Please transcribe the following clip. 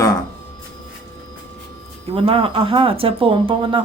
Так. І вона, ага, ця помпа, вона.